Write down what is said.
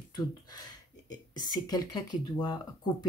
C'est quelqu'un qui doit couper.